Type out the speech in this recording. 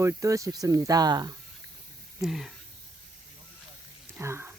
듯 싶습니다. 네.